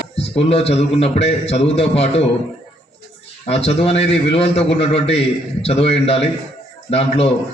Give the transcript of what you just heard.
స్కూల్లో చదువుకున్నప్పుడే చదువుతో పాటు ఆ చదువు అనేది విలువలతో కూడినటువంటి చదువు అయి ఉండాలి. దాంట్లో.